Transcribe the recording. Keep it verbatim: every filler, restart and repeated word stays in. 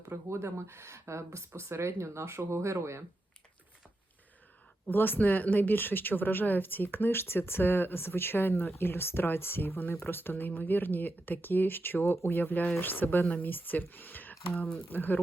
Пригодами безпосередньо нашого героя. Власне, найбільше, що вражає в цій книжці, це, звичайно, ілюстрації. Вони просто неймовірні, такі, що уявляєш себе на місці ем, героя.